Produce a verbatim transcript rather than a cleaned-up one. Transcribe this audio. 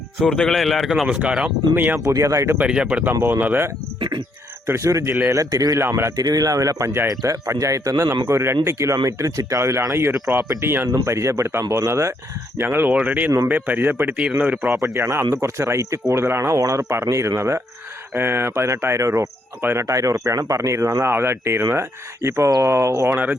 സുഹൃത്തുക്കളെ, എല്ലാവർക്കും നമസ്കാരം. ഇന്ന് ഞാൻ പുതിയതായിട്ട് പരിചയപ്പെടുത്താൻ പോകുന്നത് തൃശ്ശൂർ ജില്ലയിലെ തിരുവില്വാമല തിരുവില്വാമല പഞ്ചായത്ത് പഞ്ചായത്തിൽ നിന്ന് നമുക്കൊരു രണ്ട് കിലോമീറ്റർ ചുറ്റളവിലാണ് ഈ ഒരു പ്രോപ്പർട്ടി ഞാൻ ഇന്നും പരിചയപ്പെടുത്താൻ പോകുന്നത്. ഞങ്ങൾ ഓൾറെഡി മുമ്പേ പരിചയപ്പെടുത്തിയിരുന്ന ഒരു പ്രോപ്പർട്ടിയാണ്. അന്ന് കുറച്ച് റേറ്റ് കൂടുതലാണ് ഓണർ പറഞ്ഞിരുന്നത്. ഏഹ് പതിനെട്ടായിരം രൂപ പതിനെട്ടായിരം ഉറുപ്പ്യാണ് പറഞ്ഞിരുന്നത്, അതാ ഇട്ടിരുന്നത്. ഇപ്പോൾ ഓണർ.